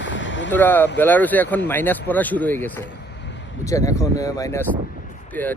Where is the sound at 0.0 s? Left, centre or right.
Left.